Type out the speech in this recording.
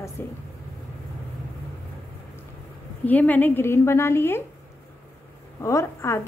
से। ये मैंने ग्रीन बना लिए और आगे।